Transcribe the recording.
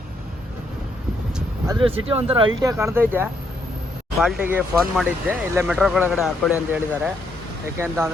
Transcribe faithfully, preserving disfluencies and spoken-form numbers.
ಆದರೂ ಸಿಟಿ ಒಂಥರ ಅಲ್ಟಿಯಾಗಿ ಕಾಣ್ತೈತೆ. ಪಾರ್ಟಿಗೆ ಫೋನ್ ಮಾಡಿದ್ದೆ, ಇಲ್ಲೇ ಮೆಟ್ರೋ ಒಳಗಡೆ ಹಾಕೊಳ್ಳಿ ಅಂತ ಹೇಳಿದ್ದಾರೆ. ಯಾಕೆ ಅಂತ.